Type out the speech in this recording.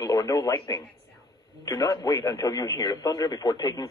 Or no lightning. Do not wait until you hear thunder before taking